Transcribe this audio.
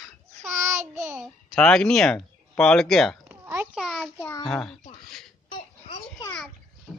साग। साग निं ऐ, पालक ऐ। ओ साग। हां। साग।